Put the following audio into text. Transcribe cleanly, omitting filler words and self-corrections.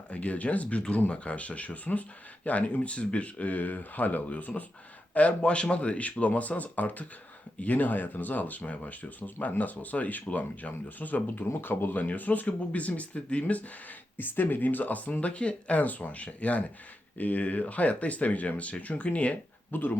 Geleceğiniz bir durumla karşılaşıyorsunuz. Yani ümitsiz bir hal alıyorsunuz. Eğer bu aşamada da iş bulamazsanız artık yeni hayatınıza alışmaya başlıyorsunuz. Ben nasıl olsa iş bulamayacağım diyorsunuz ve bu durumu kabulleniyorsunuz ki bu bizim istediğimiz, istemediğimiz aslındaki en son şey. Yani hayatta istemeyeceğimiz şey. Çünkü niye? Bu durum